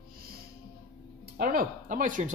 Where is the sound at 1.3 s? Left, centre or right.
Right.